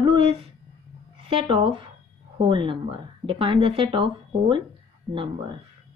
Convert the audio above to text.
W is set of whole number. Define the set of whole numbers.